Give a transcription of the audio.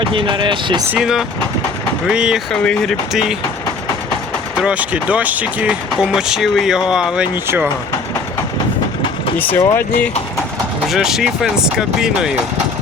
Сьогодні нарешті сіно виїхали гребти. Трошки дощики помочили його, але нічого. І сьогодні вже шифен з кабіною.